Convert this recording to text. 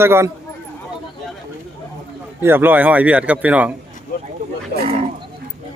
ซะก่อน เรียบร้อยห้อยเวียดครับพี่น้อง